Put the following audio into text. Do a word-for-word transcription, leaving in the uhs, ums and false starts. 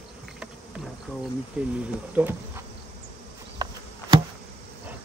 中を見てみると。